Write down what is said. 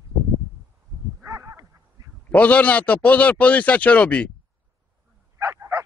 Pozor na to, pozor, pozri sa, čo robí.